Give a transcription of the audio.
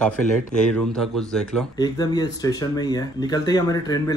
काफी लेट। यही रूम था कुछ, देख लो, एकदम ये स्टेशन में ही है। निकलते ही हमारी ट्रेन भी।